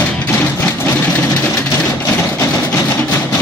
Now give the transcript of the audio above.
(no speech)